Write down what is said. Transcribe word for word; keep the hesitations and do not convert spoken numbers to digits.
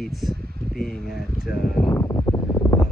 Being at uh,